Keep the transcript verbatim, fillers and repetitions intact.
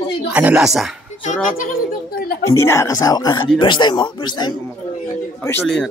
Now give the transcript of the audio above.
Ano lasa? Sarap. Hindi nakakasawa ka. First time mo? First time? Actually,